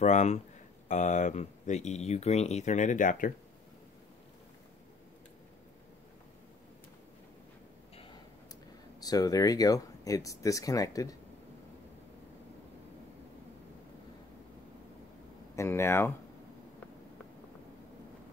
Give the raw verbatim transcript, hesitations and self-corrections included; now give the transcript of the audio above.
From um, the Ugreen Ethernet adapter. So there you go, it's disconnected. And now